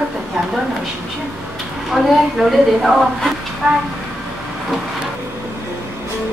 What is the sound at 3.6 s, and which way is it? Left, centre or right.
Speech, centre.